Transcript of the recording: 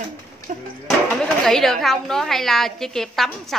Không biết có nghỉ được không nữa hay là chỉ kịp tắm sạch.